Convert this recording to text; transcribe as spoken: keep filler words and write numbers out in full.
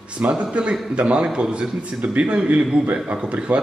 Smatrate li da mali poduzetnici dobivaju ili gube ako prihvate